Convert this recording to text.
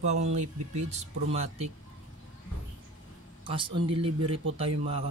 Po akong FB page, Promatic. Cash on delivery po tayo mga.